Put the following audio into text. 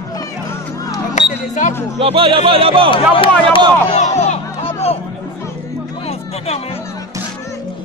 Yaba, yaba, yaba. Yaba, yaba.